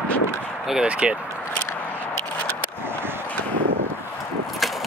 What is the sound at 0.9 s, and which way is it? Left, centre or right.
Speech, centre.